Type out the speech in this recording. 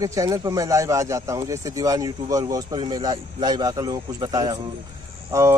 के चैनल पर मैं लाइव आ जाता हूँ, जैसे दीवान यूट्यूबर हुआ उस पर भी मैं लाइव आकर लोगों को कुछ बताया हूँ। और।